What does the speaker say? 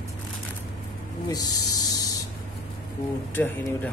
Wis, udah ini udah.